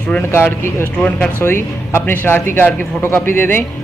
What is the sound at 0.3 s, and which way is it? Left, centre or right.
Speech, left.